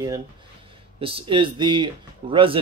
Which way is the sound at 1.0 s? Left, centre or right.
Centre.